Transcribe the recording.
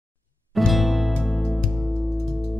(no speech)